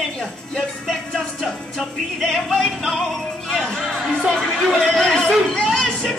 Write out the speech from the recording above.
And you expect us to be there waiting on you. He's talking to you in the gray suit. Yes, you